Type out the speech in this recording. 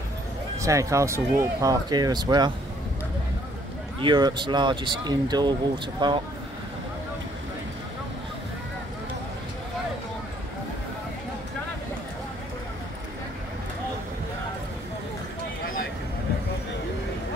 Sandcastle Water Park here as well. Europe's largest indoor water park.